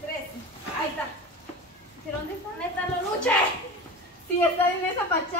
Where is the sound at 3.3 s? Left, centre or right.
Centre.